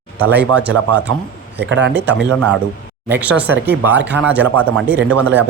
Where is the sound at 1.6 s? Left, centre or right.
Right.